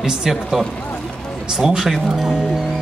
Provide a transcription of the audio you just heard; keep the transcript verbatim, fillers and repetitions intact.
Из тех, кто слушает.